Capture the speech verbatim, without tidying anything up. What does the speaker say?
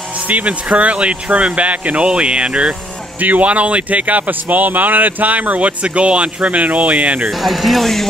Steven's currently trimming back an oleander. Do you want to only take off a small amount at a time, or what's the goal on trimming an oleander? Ideally, you